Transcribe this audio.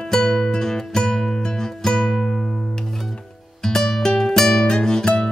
(no speech)